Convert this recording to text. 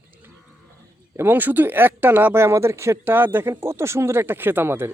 এবং শুধু একটা না ভাই, আমাদের ক্ষেতটা দেখেন কত সুন্দর একটা ক্ষেত আমাদের।